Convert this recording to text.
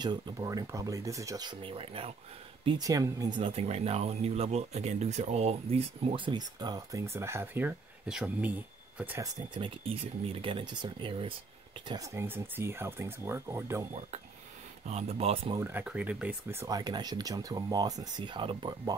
The boarding probably. This is just for me right now. BTM means nothing right now. New level, again, these are all these, most of these things that I have here is from me for testing, to make it easier for me to get into certain areas to test things and see how things work or don't work. The boss mode I created basically so I can actually jump to a boss and see how the boss